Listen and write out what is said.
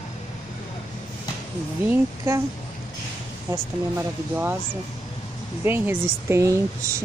Vinca, essa também é maravilhosa, bem resistente.